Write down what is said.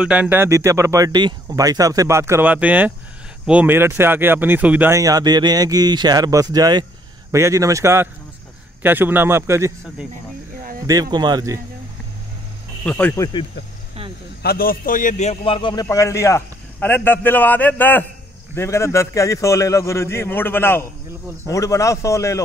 Tent है दित्या property, भाई साहब से बात करवाते हैं, वो मेरठ से आके अपनी सुविधाएं यहाँ दे रहे हैं कि शहर बस जाए। भैया जी नमस्कार। नमस्कार। क्या शुभ नाम है आपका जी? सर देव कुमार। देव कुमार जी। हाँ दोस्तों, ये देव कुमार को हमने पकड़ लिया। अरे 10 दिलवा दे, 10। देव कहते 10 क्या जी, 100 ले लो गुरु जी, मूड बनाओ, बिल्कुल मूड बनाओ, 100 ले लो।